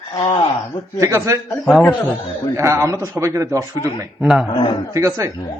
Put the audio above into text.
ঠিক আছে? হ্যাঁ, অবশ্যই। হ্যাঁ, আমরা তো সবাইকে দেওয়ার সুযোগ নেই। না। ঠিক আছে।